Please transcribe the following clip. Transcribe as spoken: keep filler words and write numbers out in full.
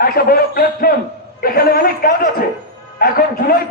একটা বড় প্ল্যাটফর্ম, এখানে অনেক কাজ আছে। এখন জুলাই।